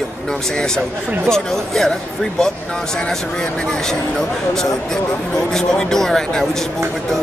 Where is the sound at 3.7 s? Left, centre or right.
Centre.